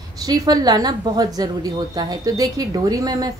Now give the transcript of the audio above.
श्रीफल लाना बहुत ज़रूरी होता है। तो देखिए डोरी में मैं